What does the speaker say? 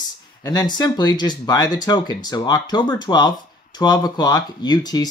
And then simply just buy the token. So October 12th, 12 o'clock UTC.